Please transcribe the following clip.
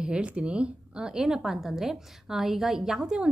ಹೇಳ್ತೀನಿ. ಏನಪ್ಪ ಅಂತಂದರೆ, ಈಗ ಯಾವುದೇ ಒಂದು